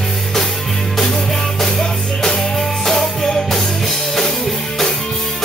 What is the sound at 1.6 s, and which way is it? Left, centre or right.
Music, centre.